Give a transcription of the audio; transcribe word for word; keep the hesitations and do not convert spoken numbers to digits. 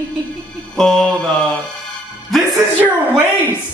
Hold up. This is your waist!